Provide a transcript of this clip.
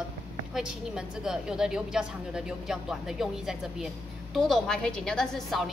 会请你们这个有的留比较长，有的留比较短的用意在这边。多的我们还可以剪掉，但是少。